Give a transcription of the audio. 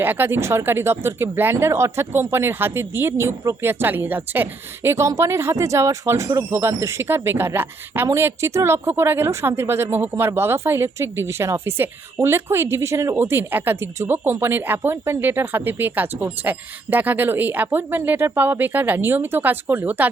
একাধিক সরকারি দপ্তরকে ব্ল্যান্ডার অর্থাৎ কোম্পানির হাতে দিয়ে নিয়োগ প্রক্রিয়া চালিয়ে যাচ্ছে। এই কোম্পানির হাতে যাওয়ার ফলস্বরূপ ভোগান্তির শিকার বেকাররা। এমনই এক চিত্র লক্ষ্য করা গেল শান্তিরবাজার মহকুমার বগাফা ইলেকট্রিক ডিভিশন অফিসে। উল্লেখ্য, এই ডিভিশনের অধীন একাধিক যুবক কোম্পানির অ্যাপয়েন্টমেন্ট লেটার হাতে পেয়ে কাজ করছে। দেখা গেল এই অ্যাপয়েন্টমেন্ট লেটার পাওয়া বেকাররা নিয়মিত কাজ করলেও তাদের